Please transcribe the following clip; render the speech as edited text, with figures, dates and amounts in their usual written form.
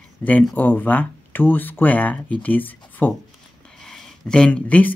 Then over 2 square, it is 4. Then this